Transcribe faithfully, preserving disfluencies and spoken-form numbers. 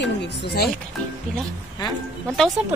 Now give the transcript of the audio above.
Gusto say? Pila? Ha? one thousand po.